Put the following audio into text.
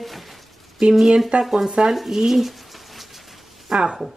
Pimienta con sal y ajo.